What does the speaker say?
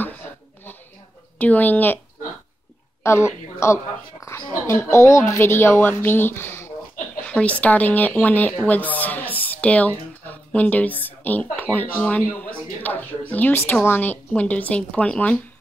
Doing it an old video of me restarting it when it was still Windows 8.1. Used to run it Windows 8.1.